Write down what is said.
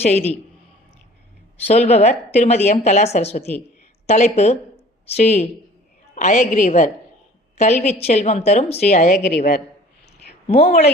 செய்தி சொல்பவர் திருமதி எம். கலா சரஸ்வதி. தலைப்பு: ஸ்ரீ அயக்ரீவர். கல்வி செல்வம் தரும் ஸ்ரீ அயக்ரீவர். மூவுலக.